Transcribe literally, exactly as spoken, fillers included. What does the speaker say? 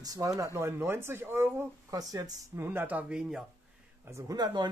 zweihundertneunundneunzig Euro, kostet jetzt ein Hunderter weniger. Also hundertneunundneunzig.